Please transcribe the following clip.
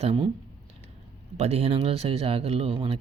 15 అంగుళాల సైజు ఆగర్లు మనకి.